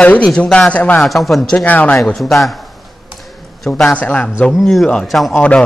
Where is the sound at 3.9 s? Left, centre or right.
Centre.